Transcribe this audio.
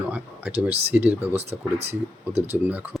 আইটেমের সিডের ব্যবস্থা করেছি ওদের জন্য এখন।